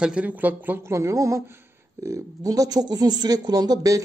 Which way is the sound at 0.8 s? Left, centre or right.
Right.